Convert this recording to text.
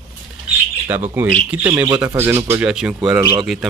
Tava com ele, que também vou estar fazendo um projetinho com ela logo aí.